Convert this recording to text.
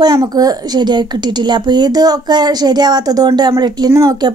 നമുക്ക് ശരിയായി കിട്ടിയിട്ടില്ല. അപ്പോൾ ഇതൊക്കെ ശരിയാവാത്തത് കൊണ്ട് നമ്മൾ ഇഡ്ഡലിനെ നോക്കിയപ്പോൾ.